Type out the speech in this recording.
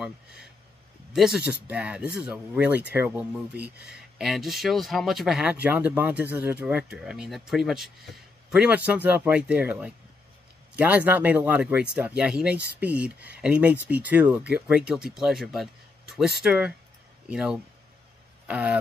This is just bad. This is a really terrible movie, and just shows how much of a hack John de Bont is as a director. I mean, that pretty much sums it up right there. Like, guy's not made a lot of great stuff. Yeah, he made Speed, and he made Speed 2, a great guilty pleasure, but Twister, you know,